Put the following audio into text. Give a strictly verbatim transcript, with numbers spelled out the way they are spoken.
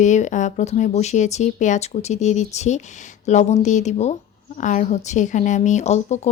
প্রথমে বসিয়েছি, পেঁয়াজ কুচি দিয়ে দিচ্ছি, লবণ দিয়ে দিব। আর হচ্ছে এখানে আমি অল্প।